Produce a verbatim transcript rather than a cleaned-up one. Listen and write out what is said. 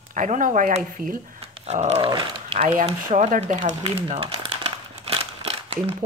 I don't know why I feel. Uh, I am sure that they have been uh, imported.